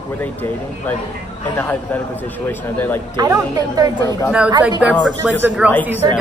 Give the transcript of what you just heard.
Were they dating? Like, in the hypothetical situation, are they like dating? I don't think they're dating. No, it's like they're like the girl sees the